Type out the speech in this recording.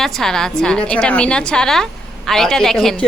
ছাড়া, আচ্ছা, এটা মিনা ছাড়া। আর এটা দেখেন।